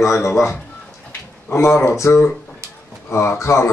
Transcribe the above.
Ngai lo va, amaherawhchu khang.